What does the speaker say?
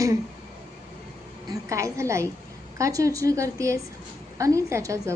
काय झालं आई? का चिडचिड करतेस? अनिल त्याच्या जवळ.